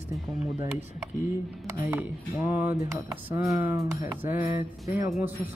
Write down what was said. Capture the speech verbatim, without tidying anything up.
Tem como mudar isso aqui. Aí, modo, rotação, reset. Tem algumas funções.